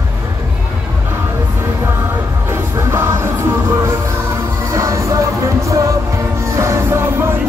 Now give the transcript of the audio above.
Alles egal, ich will Mane zurück. Scheiß auf den Job, scheiß auf mein